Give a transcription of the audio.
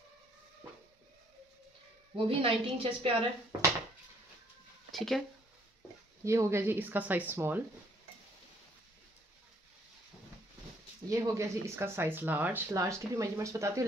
वो भी 19 चेस्ट पे आ रहा है, ठीक है। ये हो गया जी इसका साइज स्मॉल। ये हो गया जी इसका size large. Large की भी मेजरमेंट्स बताती हूँ।